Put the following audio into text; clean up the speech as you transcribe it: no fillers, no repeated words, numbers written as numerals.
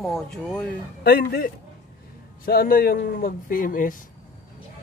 Module. Ay, hindi. Sa ano yung mag-PMS?